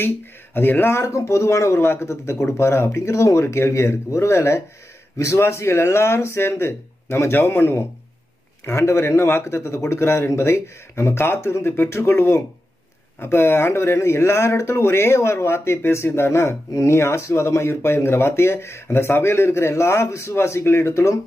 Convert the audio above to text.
அது எல்லாருக்கும் பொதுவான ஒரு வாக்குத்தத்தத்தை கொடுப்பாரா அப்படிங்கிறதும் ஒரு கேள்வியா இருக்கு. ஒருவேளை விசுவாசிகள் எல்லாரும் சேர்ந்து நம்ம ஜெபம் பண்ணுவோம், ஆண்டவர் என்ன வாக்குத்தத்தத்தை கொடுக்கிறார் என்பதை நம்ம காத்திருந்து பெற்றுக்கொள்வோம். அப்ப ஆண்டவர் என்ன எல்லா இடத்துலும் ஒரே ஒரு வார்த்தையை பேசியிருந்தாருன்னா, நீ ஆசீர்வாதமா இருப்பாய்ங்கிற வார்த்தையை அந்த சபையில் இருக்கிற எல்லா விசுவாசிகளிடத்திலும்.